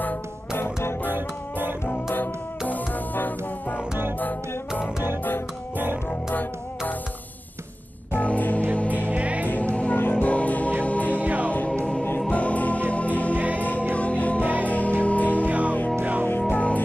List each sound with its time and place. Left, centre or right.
1.1 s music: right
2.7 s music: left
8.2 s music: left
9.1 s music: right
9.7 s music: left
9.9 s music: left
10.2 s music: left
11.1 s music: right
11.5 s music: left
13.3 s music: right
13.6 s music: left
15.4 s music: right
16.3 s music: left